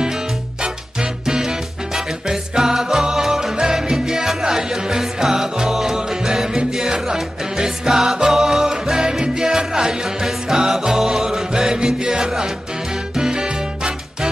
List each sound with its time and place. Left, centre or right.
1.2 s music: centre